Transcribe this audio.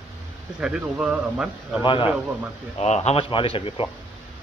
Just had it over a month. A month, ah. Over a month, yeah. How much mileage have you clocked?